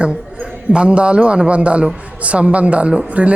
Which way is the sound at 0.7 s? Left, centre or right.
Right.